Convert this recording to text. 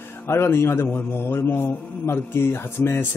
あれはね、今でも俺もまるっきり発明。